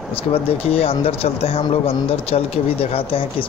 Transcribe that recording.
उसके बाद देखिए अंदर चलते हैं हम लोग, अंदर चल के भी दिखाते हैं किस।